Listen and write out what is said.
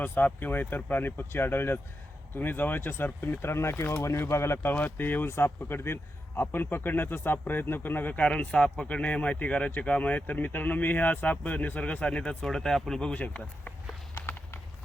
साप किंवा इतर प्राणी पक्षी आढळल्यास तुम्ही जवळच्या सर्पमित्रांना किंवा वन विभागाला कळवा, ते येऊन साप पकडतील. आपण पकडण्याचा साप प्रयत्न करू नका, कारण साप पकडणे हे माहिती करायचे काम आहे. तर मित्रांनो, मी हा साप निसर्ग सानिध्यात सोडत आहे, आपण बघू शकता.